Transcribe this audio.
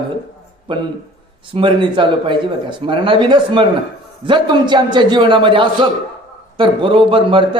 पण स्मरणी चालू पाहिजे बघा. स्मरणाविना स्मरण जर तुमच्या आमच्या जीवनामध्ये असेल तर बरोबर मरत.